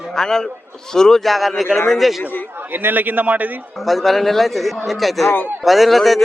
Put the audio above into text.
అన్న సురు జాగరణ ఇక్కడ మేము చేసినాం. ఎన్ని నెలల కింద మాట ఇది? 10-12 నెలలు అవుతుంది, ఎక్కువ అవుతుంది, 10 నెలలు.